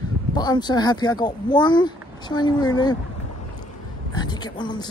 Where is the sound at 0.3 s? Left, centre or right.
Centre.